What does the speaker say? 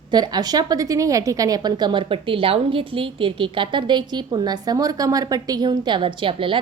तर अशा पद्धतीने या ठिकाणी आपण कमरपट्टी लावून घेतली. तिरकी कातर द्यायची, पुन्हा समोर कमरपट्टी घेऊन त्यावरची आपल्याला.